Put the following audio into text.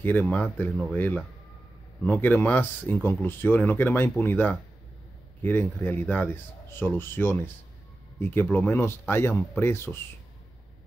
Quiere más telenovela, no quiere más inconclusiones, no quiere más impunidad. Quieren realidades, soluciones y que por lo menos hayan presos.